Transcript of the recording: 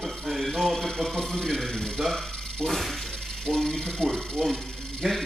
Но ты посмотри на него, да? Он никакой, я.